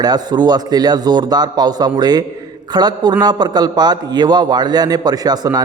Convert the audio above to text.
सुरू असलेल्या जोरदार पावसामुळे खडकपूर्णा प्रकल्पात येवा वाढल्याने प्रशासनाने.